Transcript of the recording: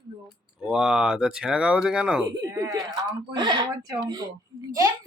ওয়া, তা ছেঁড়া কাগজে কেন? হ্যাঁ, অঙ্ক হিসেব হচ্ছে, অঙ্ক।